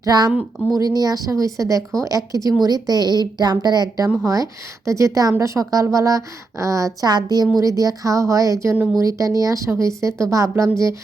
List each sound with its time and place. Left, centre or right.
0.0 s a woman's voice: right
7.1 s speech: right
7.6 s a woman's voice: right